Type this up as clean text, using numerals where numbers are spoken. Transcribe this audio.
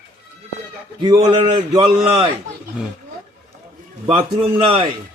টিউবওয়েলের জল নাই, বাথরুম নাই।